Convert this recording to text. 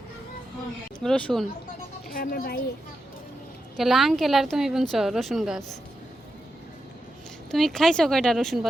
রসুন। আমার ভাই। কেলা আঙ্কেল আর তুমি বুনছো রসুন গাছ? তুমি খাইছো কয়টা রসুন?